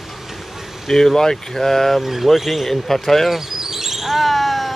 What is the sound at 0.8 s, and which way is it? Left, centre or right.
Speech, centre.